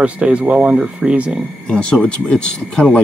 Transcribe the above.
Stays well under freezing. Yeah, so it's kind of like.